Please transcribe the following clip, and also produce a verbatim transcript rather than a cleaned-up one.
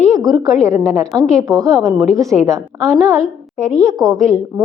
குருக்கள் இருந்தனர். அங்கே போக அவன் முடிவு செய்தான். ஆனால் பெரிய கோவில்.